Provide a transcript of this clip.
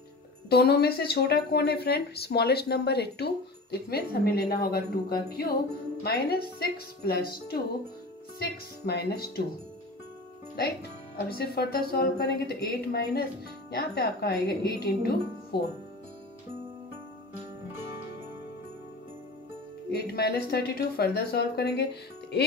दोनों में से छोटा कौन है friend? Smallest number है 2, तो it means हमें लेना होगा 2 का cube minus 6 plus 2, 6 minus 2, right. अब इसे फर्दर सॉल्व करेंगे तो 8 माइनस यहाँ पे आपका आएगा 8 into 4, 8 minus 32। Further solve करेंगे तो।